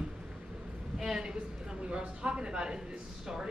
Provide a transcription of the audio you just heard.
And it was, and I was talking about it, and it started.